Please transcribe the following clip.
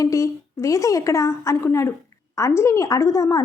ఏంటి, వేద ఎక్కడా అనుకున్నాడు. అంజలిని అడుగుదామా?